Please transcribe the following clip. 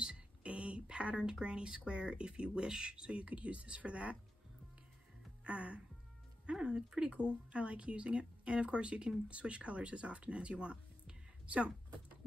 A patterned granny square if you wish, so you could use this for that. I don't know, it's pretty cool. I like using it. And of course you can switch colors as often as you want. So.